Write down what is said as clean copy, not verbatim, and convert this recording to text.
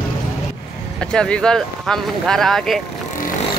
अच्छा व्यूअर, हम घर आ गए।